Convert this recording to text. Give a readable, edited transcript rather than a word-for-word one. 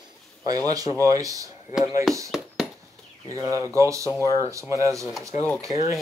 By Electro-Voice. I got a nice, you're gonna go somewhere, someone has a, it's got a little carrying